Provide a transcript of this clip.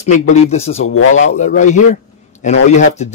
Make believe this is a wall outlet right here, and all you have to